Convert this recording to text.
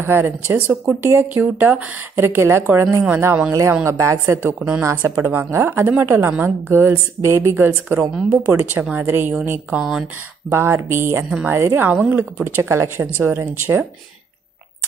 இருந்துச்சு. ஸோ குட்டியாக க்யூட்டாக இருக்கையில் குழந்தைங்க வந்து அவங்களே அவங்க பேக்ஸை தூக்கணும்னு ஆசைப்படுவாங்க. அது மட்டும் இல்லாமல் கேர்ள்ஸ், பேபி கேர்ள்ஸ்க்கு ரொம்ப பிடிச்ச மாதிரி யூனிகார்ன், பார்பி அந்த மாதிரி அவங்களுக்கு பிடிச்ச கலெக்ஷன்ஸும் இருந்துச்சு.